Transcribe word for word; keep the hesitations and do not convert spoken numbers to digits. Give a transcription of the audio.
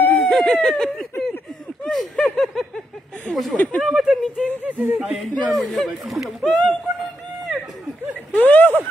Uko sure? Wacha nichange. Aya, ingia mwenyewe basi. Ingia huko.